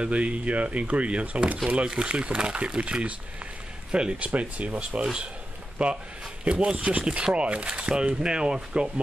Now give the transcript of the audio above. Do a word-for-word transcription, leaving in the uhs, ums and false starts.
The uh, ingredients. I went to a local supermarket, which is fairly expensive, I suppose, but it was just a trial. So now I've got my